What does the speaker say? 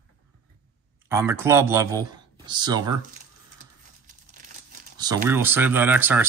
On the club level, silver. So we will save that XR.